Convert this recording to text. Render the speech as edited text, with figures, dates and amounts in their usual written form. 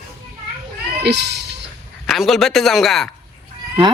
ইস। আমি কল বেতে যাম গা। হ্যাঁ।